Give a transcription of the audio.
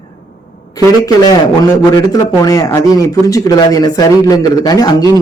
கிடைக்கல, ஒன்று ஒரு இடத்துல போனேன், அது என்னை புரிஞ்சுக்கிடல, அது என்ன சரியில்லைங்கிறதுக்காண்டி அங்கேயும்.